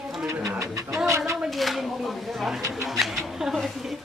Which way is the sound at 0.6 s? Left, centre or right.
Right.